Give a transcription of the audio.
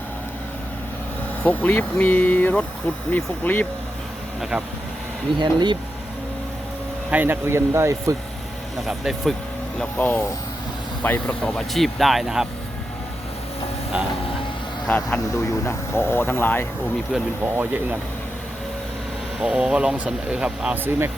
โฟกลิฟต์มีรถขุดมีโฟกลิฟต์ นะครับ มีแฮนด์ลิฟต์ ให้นักเรียนได้ฝึก นะครับ ได้ฝึกแล้วก็ ไปประกอบอาชีพได้นะครับ ถ้าท่านดูอยู่นะผอทั้งหลายโอ้มีเพื่อนเป็นผอเยอะเงินผอก็ลองเสนอครับเอาซื้อแมค